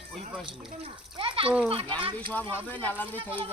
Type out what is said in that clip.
ওই পাশে। ও। লাম্বি সব হবে না, লাম্বি খাইয়ে।